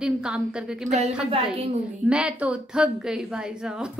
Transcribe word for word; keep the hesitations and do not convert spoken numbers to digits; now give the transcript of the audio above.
दिन काम कर करके मैं कल भी थक गई, पैकिंग होगी। मैं तो थक गई भाई साहब।